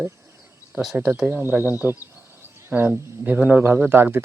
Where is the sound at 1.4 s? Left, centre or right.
Left.